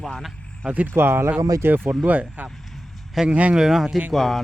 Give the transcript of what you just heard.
กว่านะ อาทิตย์กว่าแล้วก็ไม่เจอฝนด้วย ครับ แห้งๆเลยนะอาทิตย์กว่า